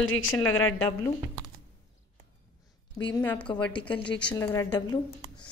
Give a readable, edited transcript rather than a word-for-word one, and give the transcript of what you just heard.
Reaction लग रहा है W, beam में आपका वर्टिकल रिएक्शन लग रहा है W।